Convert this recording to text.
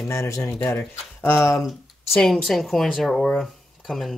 Matters any better. Same coins, Zeraora, come in